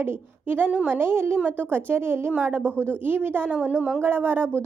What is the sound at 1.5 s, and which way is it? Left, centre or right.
Speech, right.